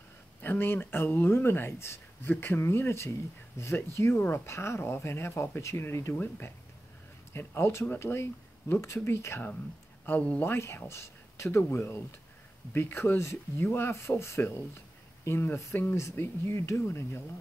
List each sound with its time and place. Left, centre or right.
0.4 s speech: left
6.1 s speech: left
10.0 s speech: centre
10.4 s speech: left